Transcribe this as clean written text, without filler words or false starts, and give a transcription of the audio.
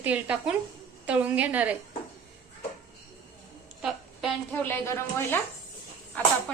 तेल टाकून तळून घेणार आहे. पॅन ठेवलाय गरम व्हायला. आता आपण.